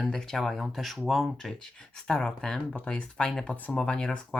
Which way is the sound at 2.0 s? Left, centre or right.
Centre.